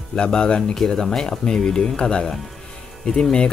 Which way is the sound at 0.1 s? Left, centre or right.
Left.